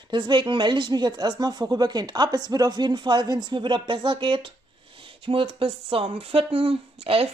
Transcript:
Deswegen melde ich mich jetzt erstmal vorübergehend ab. Es wird auf jeden Fall, wenn es mir wieder besser geht. Ich muss jetzt bis zum 4.11.